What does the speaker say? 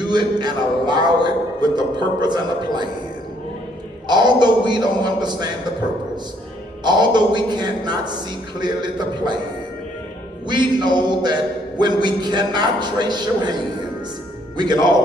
Do it and allow it with a purpose and a plan. Although we don't understand the purpose, although we cannot see clearly the plan, we know that when we cannot trace your hands, we can always